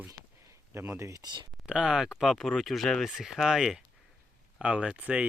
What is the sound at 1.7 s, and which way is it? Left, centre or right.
Speech, centre.